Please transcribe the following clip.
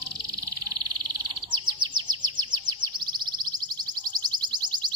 (no speech)